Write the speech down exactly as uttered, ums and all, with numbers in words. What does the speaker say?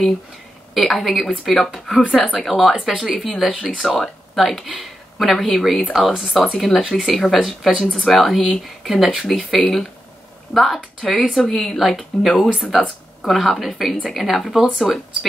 It, I think it would speed up the process like a lot, especially if you literally saw it. Like whenever he reads Alice's thoughts, he can literally see her vis visions as well, and he can literally feel that too, so he like knows that that's gonna happen. It feels like inevitable, so it speeds